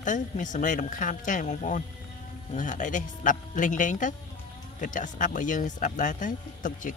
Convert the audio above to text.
ទៅមានសំឡេងរំខានចេះបងប្អូនហ្នឹងហើយអីទេស្ដាប់លេងលេងទៅគិតចាក់ស្ដាប់បើយើងស្ដាប់ដែរទៅទុកជា។